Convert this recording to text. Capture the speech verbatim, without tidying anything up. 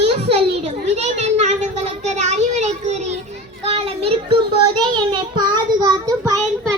சொல்லிடும். விதை நெல் நான் உங்களுக்கு ஒரு அறிவுரை கூறி, காலம் இருக்கும் போதே என்னை பாதுகாத்து பயன்படுத்த.